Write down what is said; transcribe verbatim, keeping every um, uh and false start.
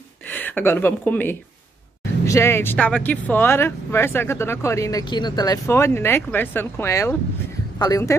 Agora vamos comer. Gente, tava aqui fora, conversando com a dona Corina aqui no telefone, né? Conversando com ela. Falei um tempo.